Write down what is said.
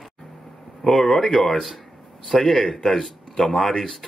Alrighty guys, so yeah, those Dolmades